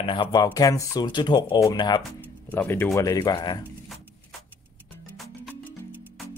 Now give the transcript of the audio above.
นะครับ Vulcan 0.6 โอห์มนะครับ เราไปดูกันเลยดีกว่านะ